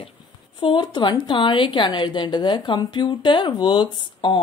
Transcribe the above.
Fourth one താഴേക്കാണ് എഴുതേണ്ടത്. Computer works.